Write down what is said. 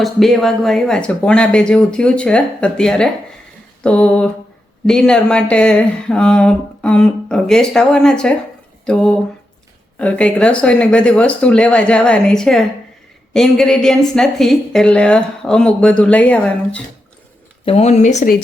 2 વાગવા આવ્યા છે, 1:45 જેવું થયું છે અત્યારે. તો ડિનર માટે ગેસ્ટ આવવાના છે, તો કંઈક રસોઈની બધી વસ્તુ લેવા જવાની છે. ઇન્ગ્રીડિયન્ટ્સ નથી, એટલે અમુક બધું લઈ આવવાનું છે. તો હું ને મિશ્રી.